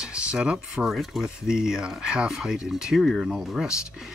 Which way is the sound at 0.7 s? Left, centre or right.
Centre.